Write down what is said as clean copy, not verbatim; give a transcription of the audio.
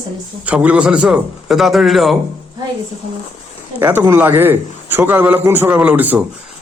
সবগুলো গোছালিছো? তাড়াতাড়ি রেডি হও। হয়ে গেছে। এতক্ষণ লাগে? সকালবেলা কোন সকালবেলা উঠিছো?